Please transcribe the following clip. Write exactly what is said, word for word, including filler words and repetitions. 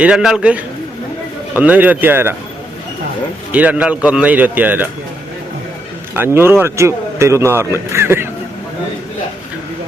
ഈ രണ്ടാൾക്ക് ഒന്ന് ഇരുപത്തിയായിരം. ഈ രണ്ടാൾക്ക് ഒന്ന് ഇരുപത്തിയായിരം. അഞ്ഞൂറ് കുറച്ച് തരുന്ന പറഞ്ഞു.